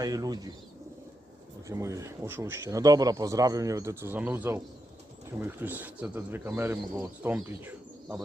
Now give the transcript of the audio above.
I ludzi. Jak się mówi, oszuście. No dobra, pozdrawiam, nie będę tu zanudzał. Jak się mówi, ktoś chce te dwie kamery, mogą odstąpić. Nawet.